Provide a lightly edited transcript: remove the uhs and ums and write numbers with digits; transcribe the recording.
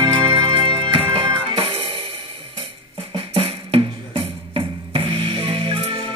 (no speech)